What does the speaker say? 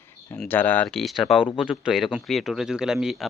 যারা আর কি স্টার পাওয়ার উপযুক্ত এরকম ক্রিয়েটরে যদি আমি।